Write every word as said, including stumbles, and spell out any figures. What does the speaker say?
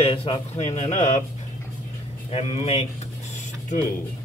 This, I'll clean it up and make stew.